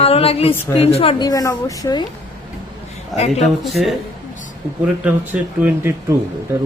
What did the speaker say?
ভালো লাগলে স্ক্রিনশট দিবেন অবশ্যই। আর এটা হচ্ছে উপরেরটা হচ্ছে 22, এটার।